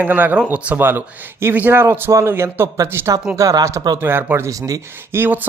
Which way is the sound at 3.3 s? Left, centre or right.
Right.